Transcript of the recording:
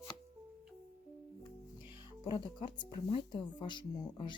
Порада карт: сприймайте в вашому